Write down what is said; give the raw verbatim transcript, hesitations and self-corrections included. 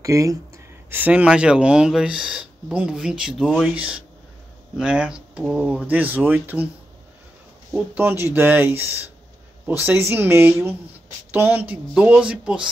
Ok? Sem mais delongas, bumbo vinte e dois, né, por dezoito, o tom de dez por seis e meio, tom de doze por